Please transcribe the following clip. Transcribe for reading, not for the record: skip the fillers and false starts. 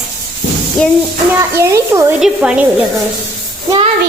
എനിക്ക് ഒരു പണിയില്ല guys. ഞാൻ.